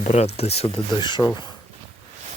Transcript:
Брат до сюди дійшов.